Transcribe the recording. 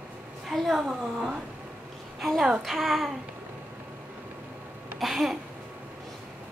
ฮัลโหล ฮัลโหลค่ะ